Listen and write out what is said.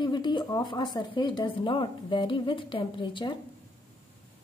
Of a surface does not vary with temperature.